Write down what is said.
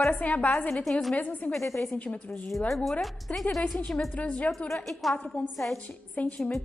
Agora, sem a base, ele tem os mesmos 53 cm de largura, 32 cm de altura e 4,7 cm